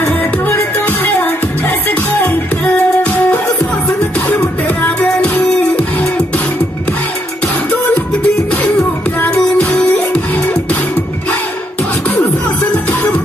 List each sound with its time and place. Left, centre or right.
0.0 s music: left
7.9 s music: left
12.7 s music: left